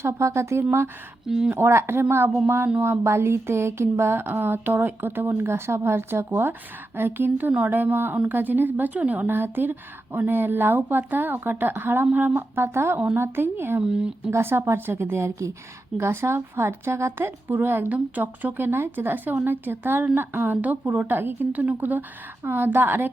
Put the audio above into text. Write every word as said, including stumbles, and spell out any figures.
ᱥᱟᱯᱷᱟ ᱠᱷᱟᱹᱛᱤᱨ ᱢᱟ ᱚᱲᱟᱜ ᱨᱮᱢᱟ ᱟᱵᱚ ᱢᱟ ᱱᱚᱣᱟ ᱵᱟᱹᱞᱤ ᱛᱮ ᱠᱤᱝᱵᱟ ᱛᱚᱨᱚᱡ ᱠᱚᱛᱮ ᱵᱚᱱ ᱜᱟᱥᱟᱣ ᱯᱷᱟᱨᱪᱟ ᱠᱚᱣᱟ, ᱠᱤᱱᱛᱩ ᱱᱚᱰᱮ ᱢᱟ ᱚᱱᱠᱟ ᱡᱤᱱᱤᱥ ᱵᱟᱹᱪᱩᱜ ᱟᱹᱱᱤᱡ᱾ ᱚᱱᱟ ᱠᱷᱟᱹᱛᱤᱨ ᱚᱱᱮ ᱞᱟᱣ ᱯᱟᱛᱟ, ᱚᱠᱟᱴᱟᱜ ᱦᱟᱲᱟᱢ ᱦᱟᱲᱟᱢᱟᱜ ᱯᱟᱛᱟ, ᱚᱱᱟᱛᱤᱧ ᱜᱟᱥᱟᱣ ᱯᱷᱟᱨᱪᱟ ᱠᱮᱫᱮᱭᱟ ᱟᱨᱠᱤ᱾ ᱜᱟᱥᱟᱣ ᱯᱷᱟᱨᱪᱟ ᱠᱟᱛᱮᱫ ᱯᱩᱨᱟᱹ ᱮᱠᱫᱚᱢ ᱪᱚᱠᱪᱚᱠᱮᱱᱟᱭ, ᱪᱮᱫᱟᱜ ᱥᱮ ᱚᱱᱟ ᱪᱮᱛᱟᱱ ᱨᱮᱱᱟᱜ ᱫᱚ ᱯᱩᱨᱟᱹᱴᱟᱜ ᱜᱮ ᱠᱤᱱᱛᱩ ᱱᱩᱠᱩ ᱫᱚ ᱫᱟᱜ ᱨᱮ।